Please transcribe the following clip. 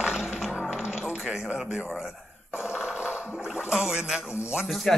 Okay, that'll be all right. Oh, isn't that wonderful? This guy.